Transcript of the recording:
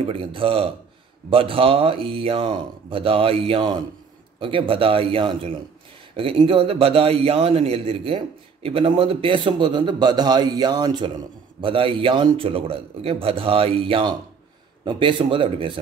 படிக்கணும். த பதாயியான், பதாயான். ஓகே, பதாயான் சொல்லணும். ஓகே, இங்கே வந்து பதாயான்னு எழுதியிருக்கு. இப்போ நம்ம வந்து பேசும்போது வந்து பதாயான்னு சொல்லணும், பதாயான்னு சொல்லக்கூடாது. ஓகே, பதாயான் நம்ம பேசும்போது அப்படி பேசணும்.